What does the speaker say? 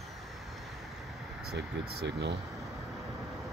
It's a good signal.